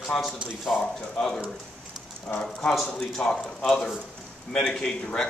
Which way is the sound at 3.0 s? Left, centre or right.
Centre.